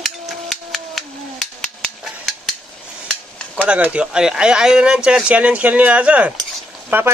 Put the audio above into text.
कता गयो त्यो? अरे आयो च्यालेन्ज खेल्ने आज। पापा।